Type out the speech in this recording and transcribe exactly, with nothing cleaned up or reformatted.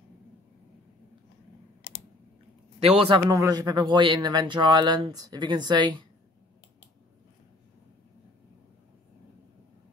They also have another Electric Pepper Koi in Adventure Island, if you can see.